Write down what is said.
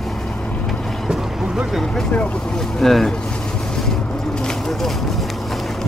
네.